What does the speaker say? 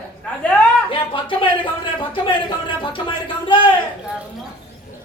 ராஜா. ஏ பக்கமா இருக்க கவுண்டரே, பக்கமா இருக்க கவுண்டரே, பக்கமா இருக்க கவுண்டரே.